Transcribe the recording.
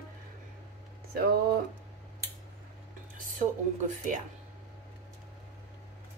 So ungefähr.